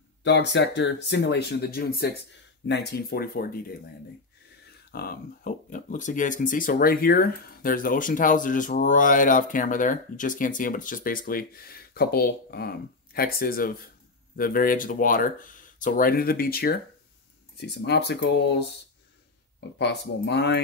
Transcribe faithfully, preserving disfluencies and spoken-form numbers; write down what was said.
Dog Sector simulation of the June sixth, nineteen forty-four D-Day landing. Um, oh, yep, looks like you guys can see. So right here, there's the ocean tiles. They're just right off camera there. You just can't see them, but it's just basically a couple um, hexes of the very edge of the water. So right into the beach here. See some obstacles, possible mines.